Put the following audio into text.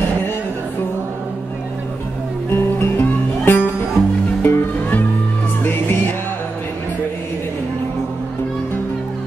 Never before. 'Cause lately I've been craving you more.